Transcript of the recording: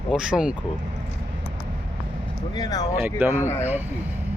অসংখ্য, একদম।